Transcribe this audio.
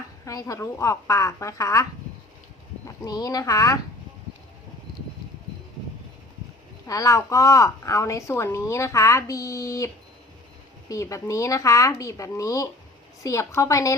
ให้ทะลุออกปากนะคะ แบบนี้นะคะ แล้วเราก็เอาในส่วนนี้นะคะ บีบแบบนี้นะคะ บีบแบบนี้ เสียบเข้าไปใน